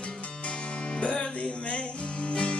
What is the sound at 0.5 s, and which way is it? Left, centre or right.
Music, left.